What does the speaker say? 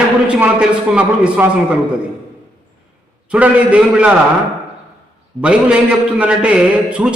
గురించి మనం తెలుసుకున్నప్పుడు విశ్వాసం కలుగుతుంది. చూడండి దేవుని బిడ్డలారా, బైబిల్ ఏం చెప్తుందనంటే,